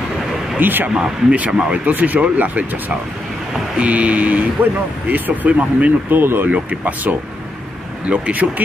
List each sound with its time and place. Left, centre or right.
0.6 s speech: right
1.3 s speech: right
1.9 s speech: right
6.1 s speech: right
6.5 s speech: right